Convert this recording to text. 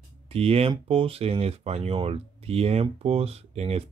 Tiempos en español, tiempos en.